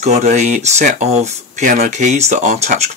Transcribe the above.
Got a set of piano keys that are touch